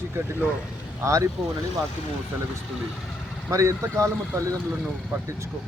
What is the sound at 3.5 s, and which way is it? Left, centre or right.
Speech, right.